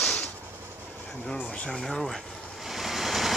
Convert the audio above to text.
And the other one's down the other way.